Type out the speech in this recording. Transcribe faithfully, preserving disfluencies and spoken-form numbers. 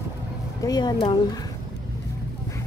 Kaya lang,